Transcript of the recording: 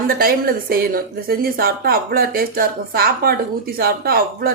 அந்த டைமில் இது செய்யணும். இதை செஞ்சு சாப்பிட்டா அவ்வளோ டேஸ்ட்டாக இருக்கும். சாப்பாடு ஊற்றி சாப்பிட்டா அவ்வளோ.